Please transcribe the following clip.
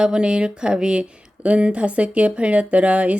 4분의 1 캅이 은 5개 팔렸더라.